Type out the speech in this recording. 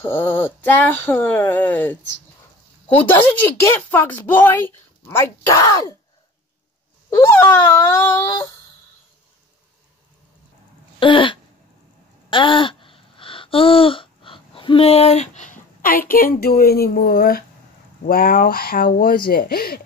Oh, that hurts. Who doesn't you get, Foxboy? My God! Whoa! Oh, man, I can't do it anymore. Wow, how was it?